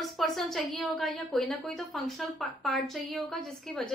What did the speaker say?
Person चाहिए होगा या कोई ना कोई तो फंक्शनल पार्ट चाहिए होगा जिसकी वजह।